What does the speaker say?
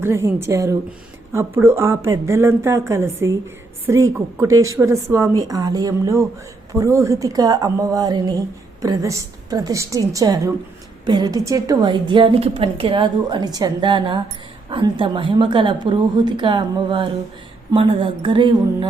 అనుగ్రహించారు. అప్పుడు ఆ పెద్దలంతా కలిసి శ్రీ కుక్కుటేశ్వర స్వామి ఆలయంలో పురుహూతిక అమ్మవారిని ప్రతిష్ఠించారు. పెరటి చెట్టు వైద్యానికి పనికిరాదు అని చందాన అంత మహిమ కల పురుహూతిక అమ్మవారు మన దగ్గరే ఉన్న.